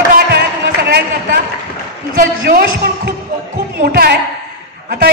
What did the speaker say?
टाळ्या तुम्हा सगळ्यांकरता. तुमचा जोश पण खूप खूप मोठा आहे. आता.